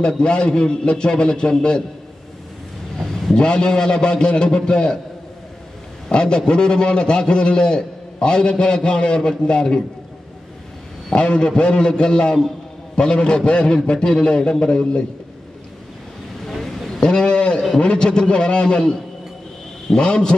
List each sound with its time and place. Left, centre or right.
0.0 s a man's voice: left
3.0 s vehicle: centre
3.3 s a man's voice: left
6.1 s a man's voice: left
11.1 s a man's voice: left
16.4 s a sound: centre
17.0 s a sound: left
17.7 s a man's voice: left